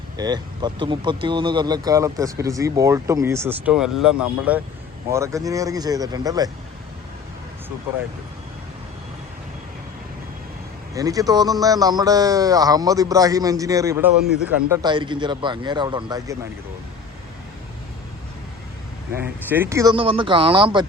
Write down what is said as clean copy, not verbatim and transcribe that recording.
10-33 കൊല്ലക്കാലത്തെ experience. ഈ ബോൾട്ടും ഈ സിസ്റ്റവും എല്ലാം നമ്മുടെ മോറക്ക് എഞ്ചിനീയറിങ് ചെയ്തിട്ടുണ്ടല്ലേ, സൂപ്പറായിട്ട്. എനിക്ക് തോന്നുന്നത് നമ്മുടെ അഹമ്മദ് ഇബ്രാഹിം എഞ്ചിനീയർ ഇവിടെ വന്ന് ഇത് കണ്ടിട്ടായിരിക്കും ചിലപ്പോൾ അങ്ങേരെ അവിടെ ഉണ്ടാക്കിയെന്നാണ് എനിക്ക് തോന്നുന്നത്. ശരിക്കും ഇതൊന്ന് വന്ന് കാണാൻ പറ്റും.